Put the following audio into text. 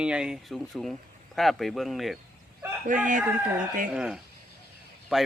ใหญ่สูงๆพาไปเบิ่งเลข ผู้ใหญ่สูงๆติ เออ ไป